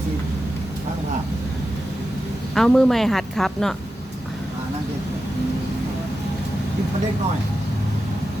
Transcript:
เอามือใหม่หัดขับเนาะ นั่นเด็ก กินมันเล็กหน่อย